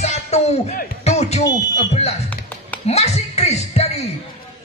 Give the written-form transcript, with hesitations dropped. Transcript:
1-17. Masih Chris dari.